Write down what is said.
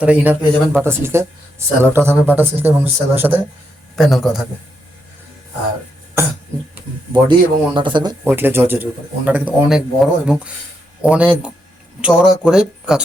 তারা ইনার পেয়ে যাবেন বাটার সিল্কের, স্যালোয়ারটা থাকবে বাটার সিল্কের এবং স্যালোয়ার সাথে প্যানেল করা থাকবে। আর বডি এবং ওড়নাটা থাকবে ওয়েটলেস জর্জেটের উপরে। ওড়নাটা কিন্তু অনেক বড় এবং অনেক চড়া করে কাজ।